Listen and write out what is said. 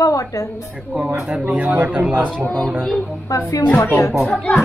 Water. Aqua water, DM water, lasting powder, perfume water.